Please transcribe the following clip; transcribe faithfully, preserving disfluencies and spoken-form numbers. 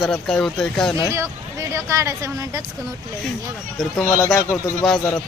बाजारात काय होतंय काय नाही. व्हिडिओ व्हिडिओ काढायचा म्हणून डचकून उठले हे बघा. तर तुम्हाला दाखवतोच बाजारात.